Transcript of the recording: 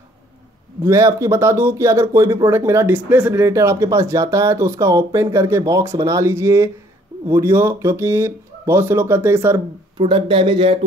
मैं आपकी बता दूं कि अगर कोई भी प्रोडक्ट मेरा डिस्प्ले से रिलेटेड आपके पास जाता है तो उसका ओपन करके बॉक्स बना लीजिए वीडियो, क्योंकि बहुत से लोग कहते हैं sir product damage है,